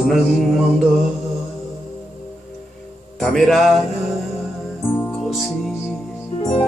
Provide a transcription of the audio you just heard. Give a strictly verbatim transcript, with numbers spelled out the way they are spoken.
Nel mondo t'amerà così.